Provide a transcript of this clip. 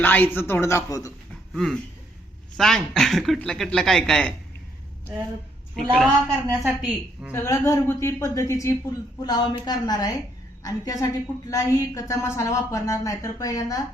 आईचं तोंड दाखवतो. सांग कुठलं कुठलं काय काय आहे? तर पुलावा करण्यासाठी सगळं घरगुती पद्धतीची पुलावा मी करणार आहे आणि त्यासाठी कुठलाही कच्चा मसाला वापरणार नाही. तर पहिल्यांदा.